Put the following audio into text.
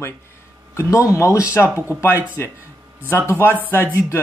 Гном малыша покупайте за 21.